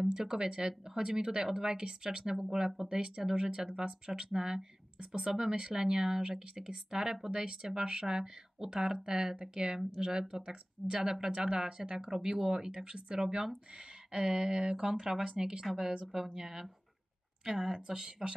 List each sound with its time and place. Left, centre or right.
0.1 s speech: centre
4.9 s speech: right
5.3 s speech: centre
12.1 s speech: centre
15.2 s speech: right
16.3 s speech: centre